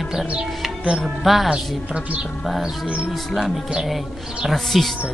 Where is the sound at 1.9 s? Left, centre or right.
Right.